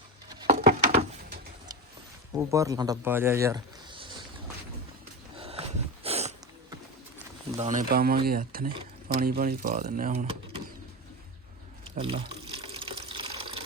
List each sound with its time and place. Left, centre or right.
0.3 s a sound: centre
0.5 s a sound: right
2.3 s speech: centre
5.4 s dog: centre
7.5 s speech: centre
11.9 s speech: centre
12.6 s water: centre